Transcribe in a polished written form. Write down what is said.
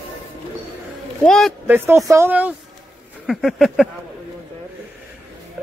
What? They still sell those?